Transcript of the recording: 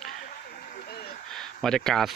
บรรยากาศ